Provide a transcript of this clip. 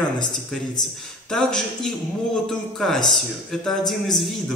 Пряности корицы. Также и молотую кассию. Это один из видов.